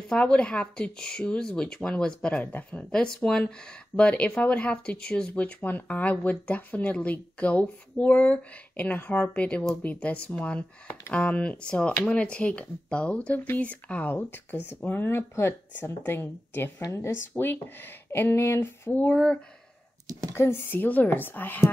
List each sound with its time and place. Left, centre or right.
0.1 s speech: centre
2.4 s speech: left
2.8 s speech: centre; by 19.0 s left
20.3 s speech: left